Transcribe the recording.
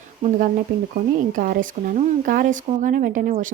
ముందుగానే పిండుకొని ఇంకా ఆరేసుకున్నాను. ఇంకా ఆరేసుకోగానే వెంటనే వర్షం.